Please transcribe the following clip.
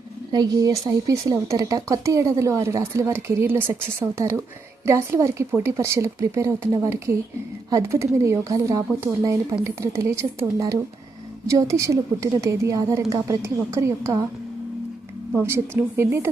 IAS, ఐపీఎస్లు అవుతారట. కొత్త ఏడాదిలో 6 రాశుల వారి కెరీర్లో సక్సెస్ అవుతారు. ఈ రాశుల వారికి పోటీ పరీక్షలకు ప్రిపేర్ అవుతున్న వారికి అద్భుతమైన యోగాలు రాబోతూ ఉన్నాయని పండితులు తెలియజేస్తూ ఉన్నారు. జ్యోతిష్యులు పుట్టిన తేదీ ఆధారంగా ప్రతి ఒక్కరి యొక్క భవిష్యత్తును నిర్ణీత.